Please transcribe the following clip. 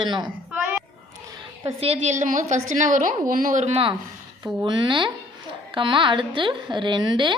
எழுதணும். இப்போ சேர்த்து எழுதும் போது ஃபஸ்ட் என்ன வரும்? 1 வருமா? இப்போ 1 கம்மா அடுத்து 2.